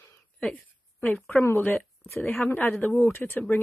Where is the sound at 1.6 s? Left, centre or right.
Left.